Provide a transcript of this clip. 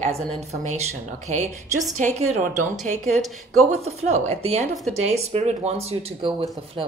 As an information, okay? Just take it or don't take it. Go with the flow. At the end of the day, Spirit wants you to go with the flow.